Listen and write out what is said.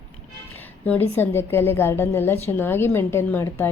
ನೋಡಿ, ಸಂಧ್ಯಕ್ಕಲ್ಲಿ ಗಾರ್ಡನ್ ಎಲ್ಲ ಚೆನ್ನಾಗಿ ಮೇಂಟೈನ್ ಮಾಡ್ತಾ.